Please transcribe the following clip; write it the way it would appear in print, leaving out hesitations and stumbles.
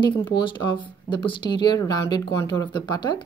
Composed of the posterior rounded contour of the buttock.